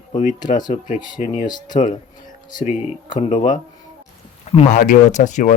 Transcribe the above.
पवित्र असं प्रेक्षणीय स्थळ श्री खंडोबा महादेवाचा शिवा.